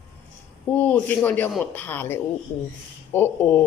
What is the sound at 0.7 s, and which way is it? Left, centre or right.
Speech, centre.